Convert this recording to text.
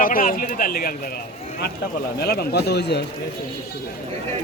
আসলে তার লেগে এক জায়গা 8টা কলা মেলা দাম। কত হয়েছে?